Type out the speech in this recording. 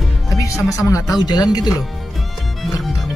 Tapi sama-sama nggak tahu jalan gitu loh. Bentar, bentar.